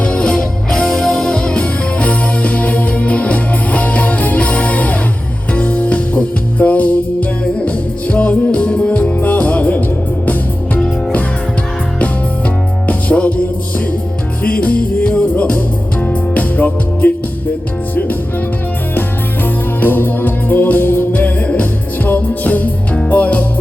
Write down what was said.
꽃다운 내 젊은 날 조금씩 기울어 꺾일 때쯤 돌아보는 내 청춘 어여쁜.